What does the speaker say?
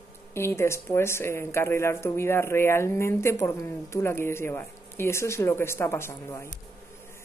Y después encarrilar tu vida realmente por donde tú la quieres llevar. Y eso es lo que está pasando ahí.